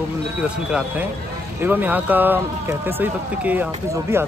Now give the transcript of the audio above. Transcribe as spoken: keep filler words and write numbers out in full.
मंदिर के दर्शन कराते हैं। एवं यहाँ का कहते हैं सभी भक्त के यहाँ पे जो भी आते।